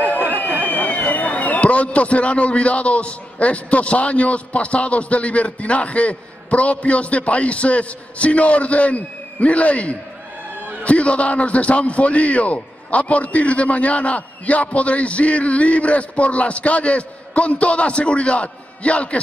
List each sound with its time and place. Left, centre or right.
0.7 s a man's voice: left